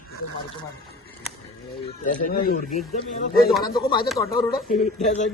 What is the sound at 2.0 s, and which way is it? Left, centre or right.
Speech, left.